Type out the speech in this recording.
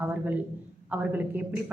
அவர்களுக்கு எப்படி.